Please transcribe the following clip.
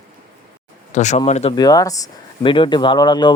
তো সম্মানিত ভিউয়ার্স, ভিডিওটি ভালো লাগলে।